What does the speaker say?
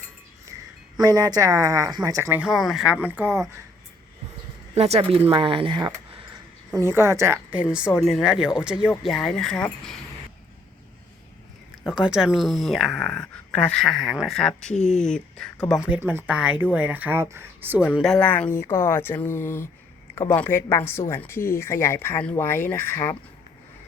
ไม่น่าจะมาจากในห้องนะครับ มันก็ น่าจะบินมานะครับ ตรงนี้ก็จะเป็นโซนหนึ่งแล้วเดี๋ยวโอจะโยกย้ายนะครับ แล้วก็จะมี กระถางนะครับที่กระบองเพชรมันตายด้วยนะครับ ส่วนด้านล่างนี้ก็จะมีกระบองเพชรบางส่วนที่ขยายพันธุ์ไว้นะครับ